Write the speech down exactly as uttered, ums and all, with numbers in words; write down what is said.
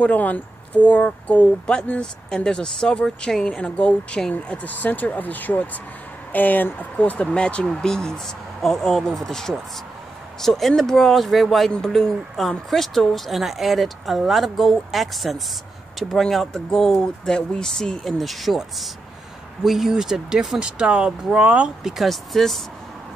Put on four gold buttons, and there's a silver chain and a gold chain at the center of the shorts, and of course the matching beads are all over the shorts. So in the bras, red, white, and blue um, crystals, and I added a lot of gold accents to bring out the gold that we see in the shorts. We used a different style bra because this